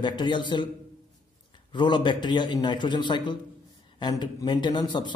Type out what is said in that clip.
Bacterial cell, role of bacteria in nitrogen cycle and maintenance of